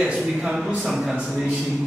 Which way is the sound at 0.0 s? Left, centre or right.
Centre.